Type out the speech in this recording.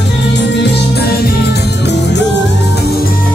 Englishman in New York.